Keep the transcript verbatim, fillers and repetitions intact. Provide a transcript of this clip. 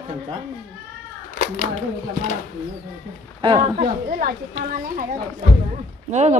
Ờ. Ngỡ.